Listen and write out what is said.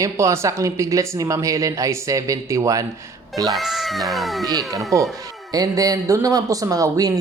Ngayon po, ang suckling piglets ni Ma'am Helen ay 71 plus na biik. Ano po? And then, doon naman po sa mga.